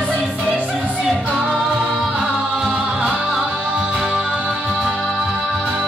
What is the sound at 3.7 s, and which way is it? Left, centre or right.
Music, centre.